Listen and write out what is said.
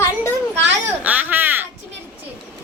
పండు కాదు. ఆహా. పచ్చిమిర్చి.